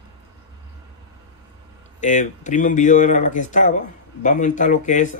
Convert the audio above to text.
Premium Video era la que estaba. Vamos a entrar lo que es.